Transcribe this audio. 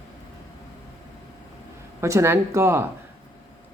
เพราะฉะนั้นก็